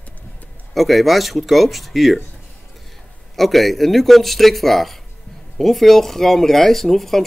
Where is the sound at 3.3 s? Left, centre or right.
Centre.